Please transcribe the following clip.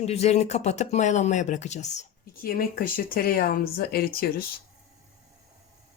Şimdi üzerini kapatıp mayalanmaya bırakacağız. 2 yemek kaşığı tereyağımızı eritiyoruz.